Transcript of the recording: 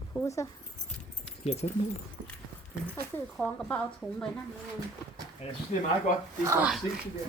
Poser. Skal jeg tage den her? เขาซื้อของกับเอาถุงไปนั่นเอง Ja, jeg synes, det er meget godt. Det er godt set, det der.